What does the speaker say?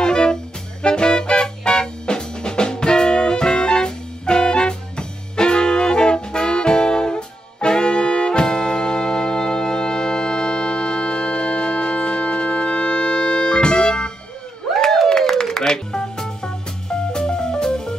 Thank you.